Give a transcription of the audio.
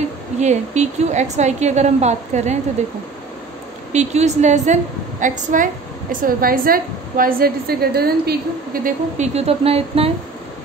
ये PQXY की अगर हम बात कर रहे हैं तो देखो PQ is less than XY, sorry YZ, YZ is greater than PQ, क्योंकि देखो PQ तो अपना इतना है।